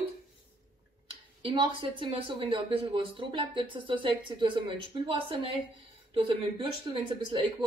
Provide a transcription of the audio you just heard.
Ich mach's jetzt immer so, wenn da ein bissel was dran bleibt, jetzt da seht, ich tu's einmal ins Spülwasser rein, tu's einmal im Bürstel, wenn's ein bissel eingewaschen